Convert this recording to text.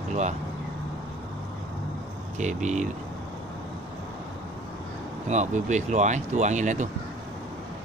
Keluar. Okey, tengok buih-buih keluar eh. Tu angin lah tu.